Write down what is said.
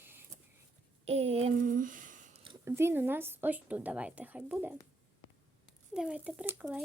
Він у нас ось тут. Давайте, хай буде. Давайте приклеїмо.